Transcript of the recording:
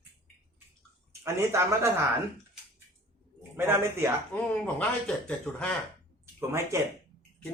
อันนี้ตามมาตรฐาน ไม่ได้ไม่เสีย ผมก็ให้7 7.5 ผมให้7